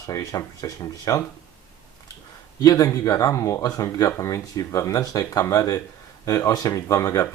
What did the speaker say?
6580. 1 GB RAMu, 8 GB pamięci wewnętrznej, kamery 8,2 MP.